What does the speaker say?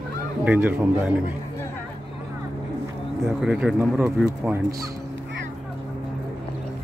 Danger from the enemy. They have created number of viewpoints.